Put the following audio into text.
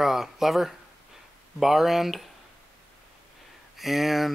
Lever, bar end, and